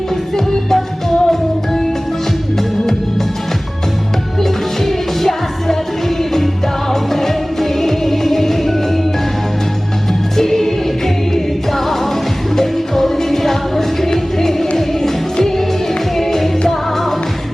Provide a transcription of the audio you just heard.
Випадково ви чи ні? Ключі від щастя ти віддав мені. Тільки там, де ніколи не в'януть квіти, тільки там.